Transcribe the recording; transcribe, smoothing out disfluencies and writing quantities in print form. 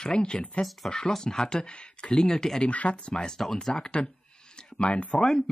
Schränkchen fest verschlossen hatte, klingelte er dem Schatzmeister und sagte: Mein Freund.